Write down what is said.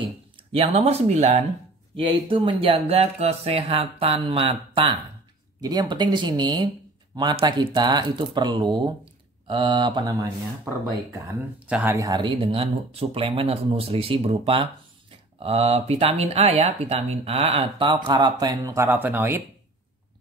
Yang nomor 9 yaitu menjaga kesehatan mata. Jadi yang penting di sini mata kita itu perlu perbaikan sehari-hari dengan suplemen atau nutrisi berupa vitamin A ya, vitamin A atau karotenoid.